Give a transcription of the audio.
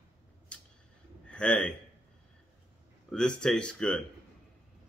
Hey, this tastes good.